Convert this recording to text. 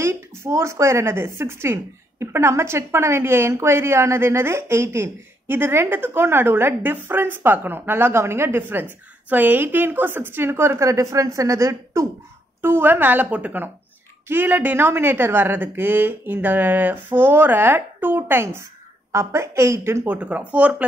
8, 4 square என்னது? 16. இப்போ நம்ம செக் பண்ண வேண்டிய என்கொயரி ஆனது என்னது? 18. இது ரெண்டுத்துக்கும் நடுவில் டிஃப்ரென்ஸ் பார்க்கணும். நல்லா கவனிங்க, டிஃப்ரென்ஸ். ஸோ 18க்கும் 16க்கும் இருக்கிற டிஃப்ரென்ஸ் என்னது? 2. 2வை மேலே போட்டுக்கணும். கீழே டினாமினேட்டர் வர்றதுக்கு இந்த 4ஐ 2 டைம்ஸ், அப்போ 8ன்னு போட்டுக்கிறோம். 4 +